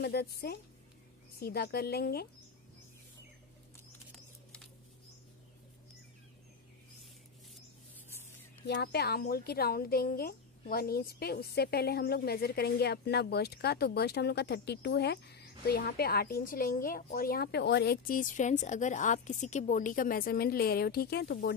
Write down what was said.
मदद से सीधा कर लेंगे। यहाँ पे आर्म होल की राउंड देंगे 1 इंच पे। उससे पहले हम लोग मेज़र करेंगे अपना बस्ट का। तो बस्ट हम लोग का 32 है, तो यहाँ पे 8 इंच लेंगे। और यहाँ पे और एक चीज़ फ्रेंड्स, अगर आप किसी के बॉडी का मेजरमेंट ले रहे हो, ठीक है, तो बॉडी।